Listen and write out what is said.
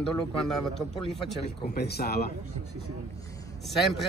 Lui quando andava troppo lì faceva il Compensava. Sempre.